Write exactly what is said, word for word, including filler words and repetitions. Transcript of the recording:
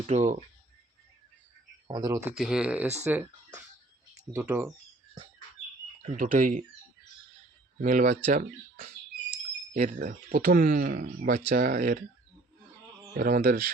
দুটো আমাদের অতিথি হয়ে এসছে, দুটো দুটোই মেল বাচ্চা। এর প্রথম বাচ্চা এর এর আমাদের।